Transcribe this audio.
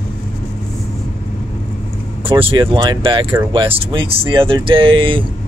Of course, we had linebacker West Weeks the other day.